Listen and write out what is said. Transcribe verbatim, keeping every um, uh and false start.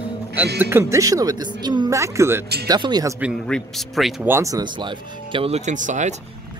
And the condition of it is immaculate. It definitely has been resprayed once in its life. Can we look inside?